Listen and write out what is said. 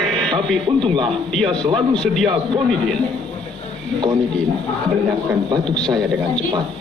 Tapi untunglah dia selalu sedia Konidin. Konidin melenyapkan batuk saya dengan cepat.